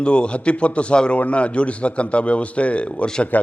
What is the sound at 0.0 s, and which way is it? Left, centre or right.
A man's voice, left.